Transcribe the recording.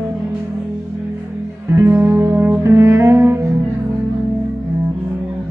(no speech)